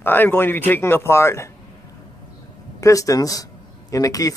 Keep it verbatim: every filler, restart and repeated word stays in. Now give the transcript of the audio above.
I'm going to be taking apart pistons in the Keith.